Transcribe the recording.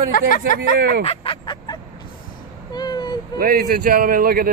What he thinks of you. Ladies and gentlemen, look at this.